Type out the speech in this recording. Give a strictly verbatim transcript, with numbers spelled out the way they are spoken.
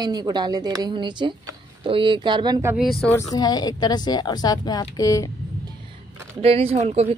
इन्हीं को डाले दे रही हूँ नीचे। तो ये कार्बन का भी सोर्स है एक तरह से, और साथ में आपके ड्रेनेज होल को भी।